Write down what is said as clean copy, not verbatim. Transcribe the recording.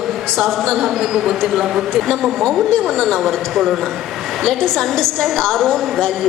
Softener ಹಾಕಬೇಕು ಗೊತ್ತಿರಲ್ಲ. ನಮ್ಮ ಮೌಲ್ಯವನ್ನು ನಾವು ಅರ್ಥಕೊಳ್ಳೋಣ. Let us understand our own value.